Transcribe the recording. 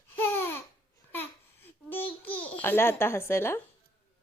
आला आता हसायला.